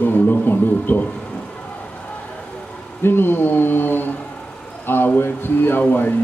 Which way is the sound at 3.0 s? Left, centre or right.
Left.